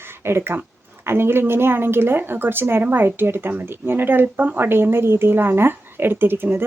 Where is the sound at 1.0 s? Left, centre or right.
Right.